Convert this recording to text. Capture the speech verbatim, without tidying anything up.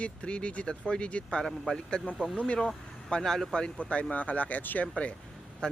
three digit at four digit para mabaliktad man po ang numero, panalo pa rin po tayo, mga kalaki. At syempre,